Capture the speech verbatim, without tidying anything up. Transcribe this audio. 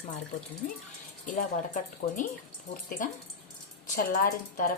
మారిపోతుంది. ఇలా వడకట్టుకొని పూర్తిగా చల్లారిన తర్వాత.